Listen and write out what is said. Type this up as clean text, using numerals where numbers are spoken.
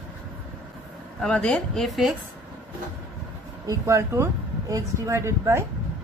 আমাদের f x equal to x divided by